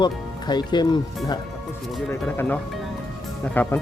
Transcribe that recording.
วกไข่เค็มนะฮะผู้สูงอายุเลยก็แล้วกันเนาะ นะครับ